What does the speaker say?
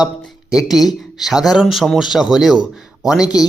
একটি সাধারণ সমস্যা হলেও অনেকেই।